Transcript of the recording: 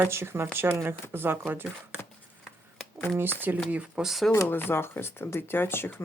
Дитячих навчальних закладів у місті Львів посилили захист дитячих.